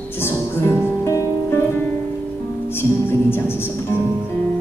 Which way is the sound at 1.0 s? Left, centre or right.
Left.